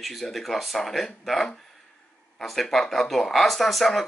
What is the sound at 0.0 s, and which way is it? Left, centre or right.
Speech, centre.